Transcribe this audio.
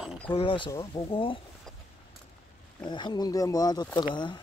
골라서 보고 한 군데 모아뒀다가.